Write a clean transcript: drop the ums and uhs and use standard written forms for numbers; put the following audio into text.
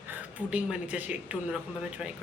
Pudding বানিয়েছে, সে একটু অন্যরকমভাবে ট্রাই।